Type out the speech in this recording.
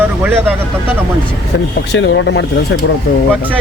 ಅವ್ರಿಗೆ ಒಳ್ಳೇದಾಗತ್ತಂತ ನಮ್ಮ ಅನಿಸಿಕೆ. ಸರ್, ನಿಮ್ಮ ಪಕ್ಷದಿಂದ ಹೋರಾಟ ಮಾಡ್ತೀರಾ ಸರ್? ಪಕ್ಷ.